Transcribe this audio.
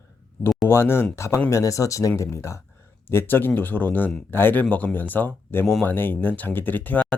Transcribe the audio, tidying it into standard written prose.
노화는 다방면에서 진행됩니다. 내적인 요소로는 나이를 먹으면서 내 몸 안에 있는 장기들이 퇴화.